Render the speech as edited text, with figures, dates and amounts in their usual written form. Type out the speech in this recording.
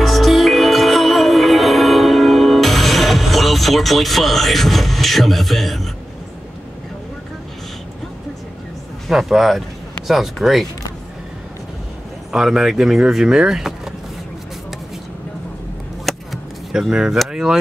104.5 Chum FM. Not bad. Sounds great. Automatic dimming rearview mirror. You have mirror vanity light.